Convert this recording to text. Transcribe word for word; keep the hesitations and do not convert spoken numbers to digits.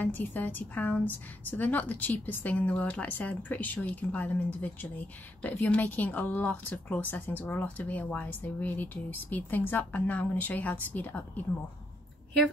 twenty, thirty pounds, so they're not the cheapest thing in the world. Like I said, I'm pretty sure you can buy them individually, but if you're making a lot of claw settings or a lot of ear wires, they really do speed things up. And now I'm going to show you how to speed it up even more. Here.